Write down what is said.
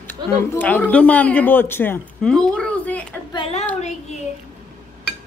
अब्दुमान के बहुत अच्छे हैं। दो रोजे पहला और एक ये।